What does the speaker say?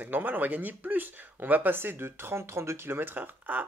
Normal, on va gagner plus. On va passer de 30-32 km/h à